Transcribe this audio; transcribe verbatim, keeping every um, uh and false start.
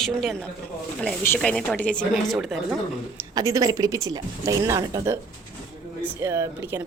വിഷുവിന്റെ അന്ന് അല്ലേ, വിഷു കഴിഞ്ഞിട്ട് ചേച്ചി മേടിച്ചു കൊടുത്തായിരുന്നു. അത് ഇതുവരെ പിടിപ്പിച്ചില്ല. ദാ ഇന്നാണ് കേട്ടോ അത് പിടിക്കാൻ.